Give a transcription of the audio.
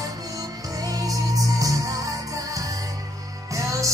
Will praise you till I die. El.